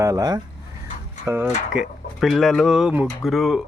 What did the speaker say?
అలా ఓకే. పిల్లలు ముగ్గురు.